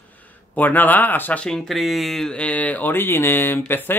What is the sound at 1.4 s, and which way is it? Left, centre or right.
Speech, centre.